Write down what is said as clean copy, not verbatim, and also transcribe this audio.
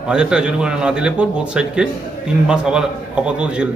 5,000 টাকা জরিমানা না দিলে পর বোথ সাইডকে 3 মাস আবার আপাতত জেল।